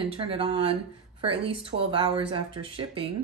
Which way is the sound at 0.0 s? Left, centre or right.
Centre.